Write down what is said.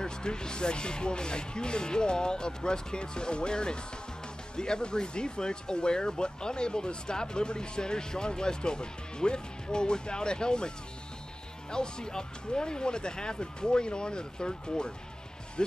Student section forming a human wall of breast cancer awareness. The Evergreen defense aware but unable to stop Liberty center Sean Westhoven with or without a helmet. LC up 21 at the half and pouring it on in the third quarter.